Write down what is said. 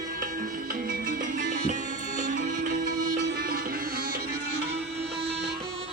(no speech)